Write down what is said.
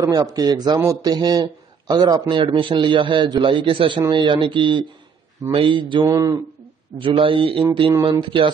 में आपके एग्जाम होते हैं। अगर आपने एडमिशन लिया है जुलाई के सेशन में, यानी कि मई, जून, जुलाई, इन 3 मंथ के।